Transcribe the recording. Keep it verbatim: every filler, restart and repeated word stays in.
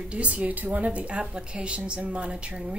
Introduce you to one of the applications in monitoring.